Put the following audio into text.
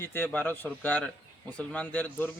ভারত সরকার মুসলমানদের ধর্মীয়।